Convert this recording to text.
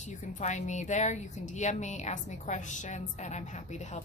You can find me there. You can DM me, ask me questions, and I'm happy to help.